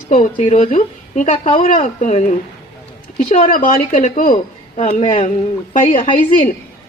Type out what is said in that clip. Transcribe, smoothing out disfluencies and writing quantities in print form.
తీసుకోవచ్చు ఈరోజు. ఇంకా కిషోర బాలికలకు హైజీన్.